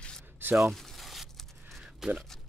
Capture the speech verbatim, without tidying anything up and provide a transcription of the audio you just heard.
So I'm gonna